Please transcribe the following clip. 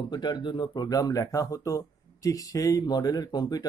কম্পিউটারের জন্য প্রোগ্রাম লেখা হতো, ঠিক সেই মডেলের কম্পিউটার।